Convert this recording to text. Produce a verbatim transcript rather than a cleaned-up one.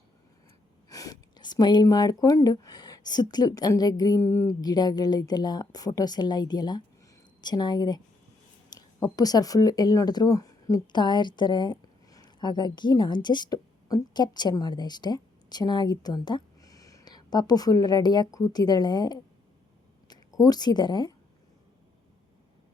Smile ಮಾಡಿಕೊಂಡು ಸುತ್ತಲೂ ಅಂದರೆ ಗ್ರೀನ್ ಗಿಡಗಳಿದೆಲ್ಲ, ಫೋಟೋಸ್ ಎಲ್ಲ ಇದೆಯಲ್ಲ, ಚೆನ್ನಾಗಿದೆ. ಅಪ್ಪು ಸರ್ ಫುಲ್ ಎಲ್ಲಿ ನೋಡಿದ್ರು ಮಿಗ್ತಾ ಇರ್ತಾರೆ. ಹಾಗಾಗಿ ನಾನು ಜಸ್ಟ್ ಒಂದು ಕ್ಯಾಪ್ಚರ್ ಮಾಡಿದೆ ಅಷ್ಟೇ, ಚೆನ್ನಾಗಿತ್ತು ಅಂತ. ಪಾಪು ಫುಲ್ ರೆಡಿಯಾಗಿ ಕೂತಿದ್ದಾಳೆ, ಕೂರಿಸಿದ್ದಾರೆ.